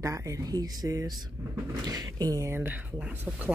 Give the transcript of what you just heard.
Dot adhesives and lots of cloth.